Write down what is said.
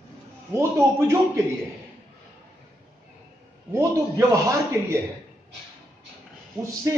वो तो उपयोग के लिए है, वो तो व्यवहार के लिए है, उससे।